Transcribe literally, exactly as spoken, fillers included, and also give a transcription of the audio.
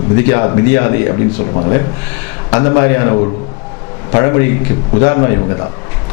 மிதிக்கா மிதியாதே அப்படின்னு சொல்லுவாங்களே, அந்த மாதிரியான ஒரு பழமொழிக்கு உதாரணம் இவங்க தான்.